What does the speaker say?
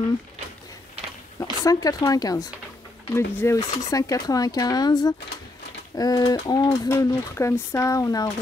Non, 5,95. Je me disais aussi 5,95. En velours comme ça, on a